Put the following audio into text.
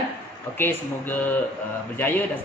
Okey, semoga berjaya dan.